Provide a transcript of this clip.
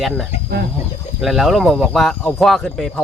นน่ะ แล้วเรามาบอกว่าเอาพ่อขึ้นไปเผา